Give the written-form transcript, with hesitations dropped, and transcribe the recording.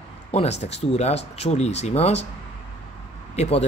Unas texturas chulísimas. Y